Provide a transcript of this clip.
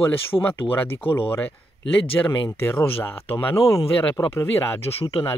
Sfumatura di colore leggermente rosato, ma non un vero e proprio viraggio su tonalità.